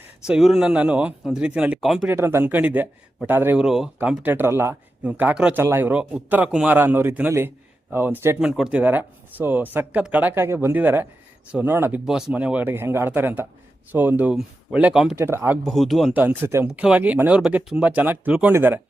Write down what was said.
So ಇವ್ರನ್ನ ನಾನು ಒಂದು ರೀತಿಯಲ್ಲಿ ಕಾಂಪಿಟೇಟರ್ ಅಂತ ಅನ್ಕೊಂಡಿದ್ದೆ. ಬಟ್ ಆದರೆ ಇವರು ಕಾಂಪಿಟೇಟರ್ ಅಲ್ಲ, ಇವ್ನು ಕಾಕ್ರೋಚ್ ಅಲ್ಲ, ಇವರು ಉತ್ತರ ಕುಮಾರ ಅನ್ನೋ ರೀತಿಯಲ್ಲಿ ಒಂದು ಸ್ಟೇಟ್ಮೆಂಟ್ ಕೊಡ್ತಿದ್ದಾರೆ. ಸೊ ಸಖತ್ ಖಡಕ್ಕಾಗಿ ಬಂದಿದ್ದಾರೆ. ಸೊ ನೋಡೋಣ ಬಿಗ್ ಬಾಸ್ ಮನೆ ಒಳಗಡೆ ಹೆಂಗೆ ಆಡ್ತಾರೆ ಅಂತ. ಸೊ ಒಂದು ಒಳ್ಳೆ ಕಾಂಪಿಟೇಟರ್ ಆಗಬಹುದು ಅಂತ ಅನಿಸುತ್ತೆ. ಮುಖ್ಯವಾಗಿ ಮನೆಯವ್ರ ಬಗ್ಗೆ ತುಂಬ ಚೆನ್ನಾಗಿ ತಿಳ್ಕೊಂಡಿದ್ದಾರೆ.